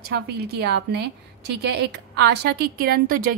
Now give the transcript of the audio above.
अच्छा फील किया आपने, ठीक है, एक आशा की किरण तो जगी।